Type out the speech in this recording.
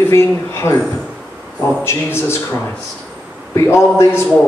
Living hope of Jesus Christ. Beyond these walls.